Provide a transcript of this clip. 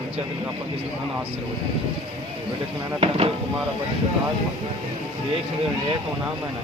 చేతులకు అప్పగిస్తున్నాను, ఆశీర్వదించు. బిడ్డకు నాయన తండ్రి, కుమార, పరిశుద్ధాత్మ ఏకనామైన.